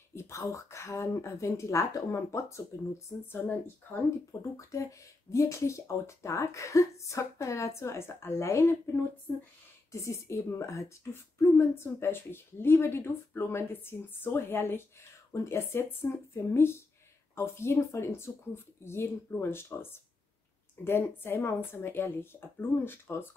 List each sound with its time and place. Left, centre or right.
0.1 s speech: left
4.3 s speech: left
9.9 s speech: left